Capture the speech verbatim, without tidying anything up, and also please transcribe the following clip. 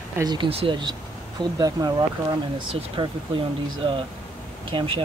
As you can see, I just pulled back my rocker arm and it sits perfectly on these uh, camshafts.